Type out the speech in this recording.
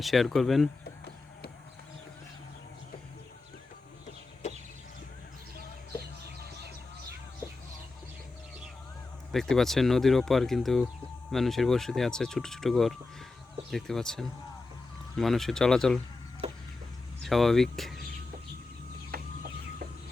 Share করবেন। দেখতে পাচ্ছেন নদীর ওপার কিন্তু মানুষের বসতি আছে, ছোট ছোট ঘর দেখতে পাচ্ছেন, মানুষের চলাচল স্বাভাবিক।